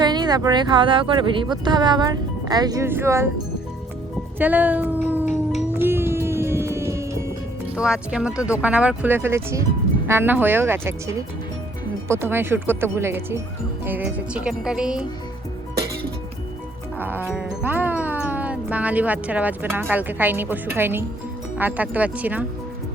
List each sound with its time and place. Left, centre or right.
0.0 s speech: centre
4.4 s speech: centre
5.7 s music: centre
7.8 s speech: centre
17.0 s speech: centre